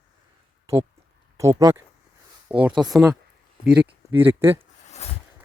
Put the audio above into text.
Toprak ortasına birikti.